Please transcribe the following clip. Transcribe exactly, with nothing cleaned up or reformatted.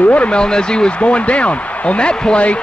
Watermelon as he was going down. On that play,